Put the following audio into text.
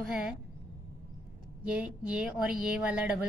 है ये और ये वाला डबल।